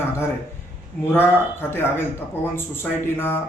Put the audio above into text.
આધારે મુરા ખાતે આવેલ તપોવન સોસાયટીના.